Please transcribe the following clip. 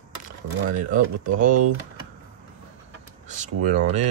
Line it up with the hole, screw it on in.